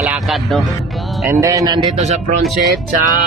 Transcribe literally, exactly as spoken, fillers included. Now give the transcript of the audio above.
Lakad, no? And then, nandito sa front seat, sa